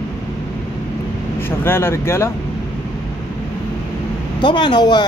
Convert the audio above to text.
شغالة رجاله. طبعا هو.